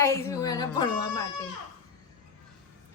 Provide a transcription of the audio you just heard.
આવી છું એને ભણવા માટે.